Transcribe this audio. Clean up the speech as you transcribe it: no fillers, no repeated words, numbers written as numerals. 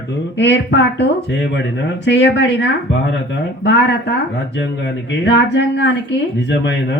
ఏర్పాటు చేయబడిన చేయబడిన భారత భారత రాజ్యాంగానికి రాజ్యాంగానికి నిజమైన.